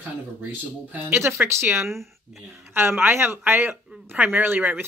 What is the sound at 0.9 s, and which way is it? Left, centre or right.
A woman's voice, right.